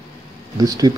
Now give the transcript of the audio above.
This tip